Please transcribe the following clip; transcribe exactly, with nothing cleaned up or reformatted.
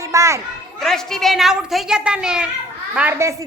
બાર. દ્રષ્ટિબેન out થઈ ગયા તા ને? બાર બેસી.